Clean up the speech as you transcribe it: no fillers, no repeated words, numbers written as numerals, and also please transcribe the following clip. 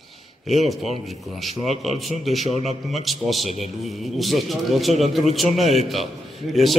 Եղավ, պարոն Գրիգորյան, շնորհակալություն, դե շարունակում ենք սպասել, էլ ուզած ոնց որ ընտրությունը հետ է։ Ես։